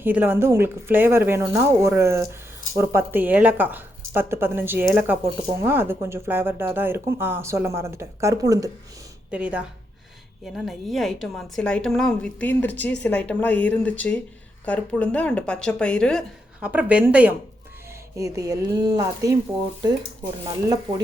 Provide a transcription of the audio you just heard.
இதில் வந்து உங்களுக்கு ஃப்ளேவர் வேணும்னா ஒரு 10 ஏலக்காய், 10-15 ஏலக்காய் போட்டுக்கோங்க. அது கொஞ்சம் ஃப்ளேவர்டாக தான் இருக்கும். சொல்ல மறந்துட்டேன், கருப்புளுந்து தெரியுதா? ஏன்னா நிறைய ஐட்டம், சில ஐட்டம்லாம் தீந்துருச்சு, சில ஐட்டம்லாம் இருந்துச்சு. கருப்புளுந்து அண்டு பச்சை பயிறு, அப்புறம் வெந்தயம், இது எல்லாத்தையும் போட்டு ஒரு நல்ல பொடி.